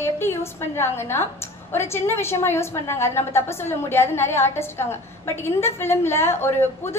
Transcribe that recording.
எப்படி யூஸ் பண்றாங்கன்னா, ஒரு சின்ன விஷயமா யூஸ் பண்றாங்க, அது நம்ம தப்பு சொல்ல முடியாது, நிறைய ஆர்டிஸ்ட் இருக்காங்க. பட் இந்த ஃபிலிம்ல ஒரு புது